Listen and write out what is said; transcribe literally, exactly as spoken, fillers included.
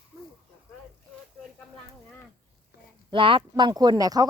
เกินกำลังนะ รักบางคนเนี่ยเขา